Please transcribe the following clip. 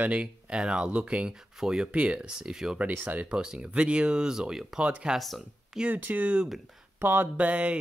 And are looking for your peers. If you already started posting your videos or your podcasts on YouTube and Podbay